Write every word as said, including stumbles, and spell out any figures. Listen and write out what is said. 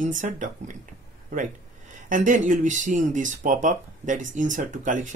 Insert document, right? And then you'll be seeing this pop-up, that is insert to collection.